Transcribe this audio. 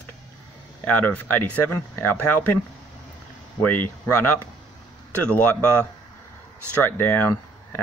Out of 87, our power pin, we run up to the light bar, straight down.